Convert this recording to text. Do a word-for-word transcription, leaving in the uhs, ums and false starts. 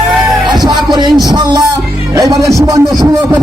আশা করি ইনশাল্লাহ এবারে সুবর্ণ সুযোগ।